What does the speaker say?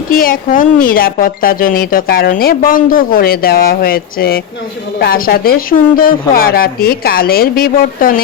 এটি এখন নিরাপত্তাজনিত কারণে বন্ধ করে দেওয়া হয়েছে। প্রাসাদের সুন্দর ফোয়ারাটি কালের বিবর্তনে।